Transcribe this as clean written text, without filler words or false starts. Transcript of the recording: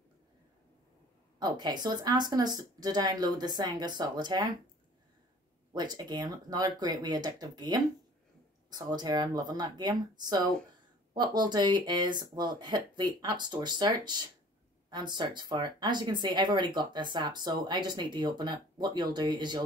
Okay, so it's asking us to download the Senga Solitaire, which again, another great wee addictive game. Solitaire, I'm loving that game. So what we'll do is we'll hit the App Store search and search for it. As you can see, I've already got this app, so I just need to open it. What you'll do is you'll